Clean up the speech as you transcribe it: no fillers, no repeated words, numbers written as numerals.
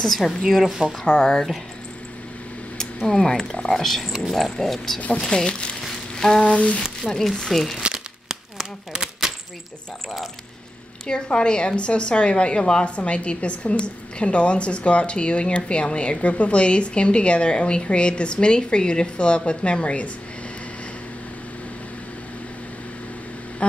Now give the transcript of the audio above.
This is her beautiful card. Oh my gosh, I love it. Okay, let me see. I don't know if I would read this out loud. Dear Claudia, I'm so sorry about your loss, and my deepest condolences go out to you and your family. A group of ladies came together and we created this mini for you to fill up with memories.